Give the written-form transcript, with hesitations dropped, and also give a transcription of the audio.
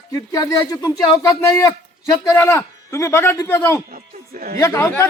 किटक्या द्यायची तुमची अवकात नाही एक शेतकऱ्याला. तुम्ही बघा टिप्या जाऊन, एक अवकात.